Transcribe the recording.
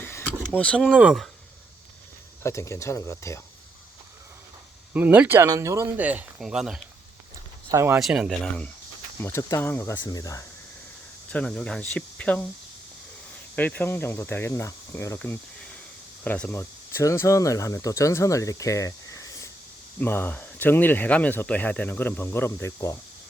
뭐 성능은 하여튼 괜찮은 것 같아요. 뭐 넓지 않은 요런데 공간을 사용하시는 데는 뭐 적당한 것 같습니다. 저는 여기 한 10평, 10평 정도 되겠나? 이렇게. 그래서 뭐 전선을 하면 또 전선을 이렇게 뭐 정리를 해가면서 또 해야 되는 그런 번거로움도 있고.